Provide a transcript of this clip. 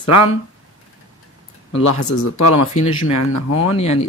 Run. نلاحظ إذا طالما في نجمة عندنا هون يعني.